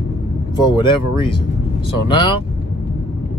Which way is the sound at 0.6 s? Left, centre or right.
Centre.